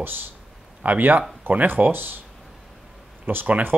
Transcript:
Había conejos. Los conejos.